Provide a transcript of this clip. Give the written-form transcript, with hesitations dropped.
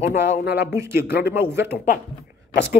On a la bouche qui est grandement ouverte, on parle. Parce que